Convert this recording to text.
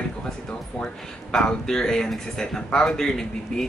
Ko kasi to for powder. Ayan, nagsiset ng powder, nagbe-bake.